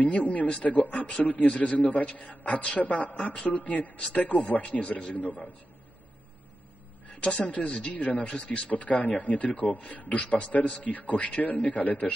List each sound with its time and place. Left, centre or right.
0.0 s a man's voice: left
5.1 s a man's voice: left
7.2 s speech: left